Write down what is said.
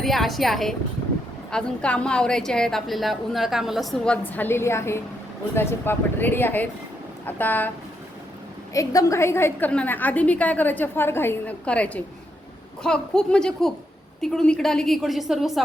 अशी आहे. अजून कामं आवरायची आहेत आपल्याला. उन्हाळ कामाला सुरुवात झालेली आहे. उडदाचे पापड रेडी आहेत. आता एकदम घाईघाईत करणार नाही. आधी मी काय करायचे, फार घाई करायचे, खूप म्हणजे खूप. तिकडून इकडं आली की इकडचे सर्व.